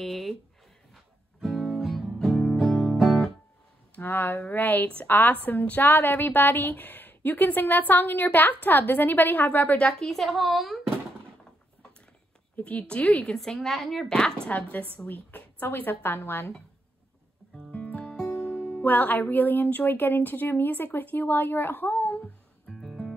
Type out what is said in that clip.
All right, awesome job, everybody. You can sing that song in your bathtub. Does anybody have rubber duckies at home? If you do, you can sing that in your bathtub this week. It's always a fun one. Well, I really enjoyed getting to do music with you while you're at home.